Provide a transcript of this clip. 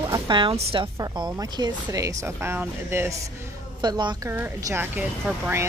I found stuff for all my kids today. So I found this Foot Locker jacket for Brandon.